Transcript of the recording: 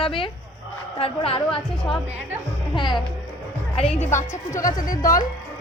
তারপর আরো আছে সব। হ্যাঁ, আর এই যে বাচ্চা কুচো কাচাদের দল।